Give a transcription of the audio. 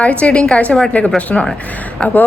കാഴ്ചയുടെയും കാഴ്ചപ്പാടിന്റെയൊക്കെ പ്രശ്നമാണ്. അപ്പോൾ